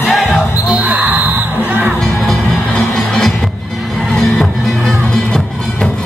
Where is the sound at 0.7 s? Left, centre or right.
Right.